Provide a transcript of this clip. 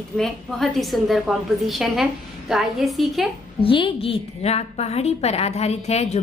में बहुत ही सुंदर कॉम्पोजिशन है, तो आइए सीखें। ये गीत राग पहाड़ी पर आधारित है जो।